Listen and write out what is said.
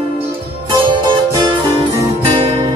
(no speech)